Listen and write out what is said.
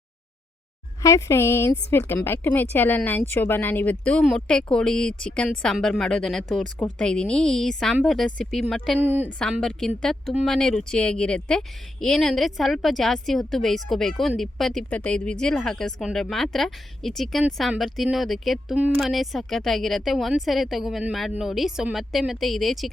Hi friends, welcome back to my channel. ನಾನು ಶೋಭಾ. ನಾನಿವತ್ತು ಮೊಟ್ಟೆ ಕೋಳಿ ಚಿಕನ್ ಸಾಂಬಾರು ಮಾಡೋದನ್ನು ತೋರಿಸ್ಕೊಡ್ತಾ ಇದ್ದೀನಿ. ಈ ಸಾಂಬಾರು ರೆಸಿಪಿ ಮಟನ್ ಸಾಂಬಾರ್ಗಿಂತ ತುಂಬಾ ರುಚಿಯಾಗಿರುತ್ತೆ. ಏನಂದರೆ ಸ್ವಲ್ಪ ಜಾಸ್ತಿ ಹೊತ್ತು ಬೇಯಿಸ್ಕೋಬೇಕು. ಒಂದು 20-25 ವಿಜಿಲ್ ಹಾಕಿಸ್ಕೊಂಡ್ರೆ ಮಾತ್ರ ಈ ಚಿಕನ್ ಸಾಂಬಾರು ತಿನ್ನೋದಕ್ಕೆ ತುಂಬಾ ಸಖತ್ತಾಗಿರುತ್ತೆ. ಒಂದು ಸರಿ ತೊಗೊಂಬಂದು ಮಾಡಿ ನೋಡಿ. ಸೊ ಮತ್ತೆ ಮತ್ತೆ ಇದೇ ಚಿಕನ್.